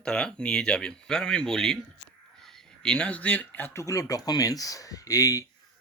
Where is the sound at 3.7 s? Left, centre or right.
Left.